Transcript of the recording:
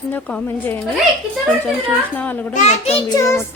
Comment చేయండి. కొంచెం చూసిన వాళ్ళు కూడా మొత్తం వీడియో.